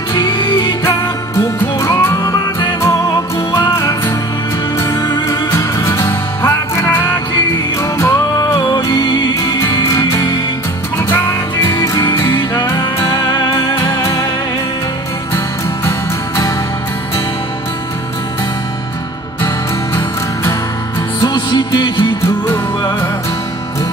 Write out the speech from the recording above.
きた心までも壊す儚き想い、この感じない。そして人は。